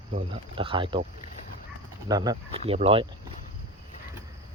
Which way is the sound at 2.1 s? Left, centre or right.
Centre.